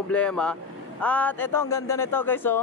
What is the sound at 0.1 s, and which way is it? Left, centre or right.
A man's voice, centre.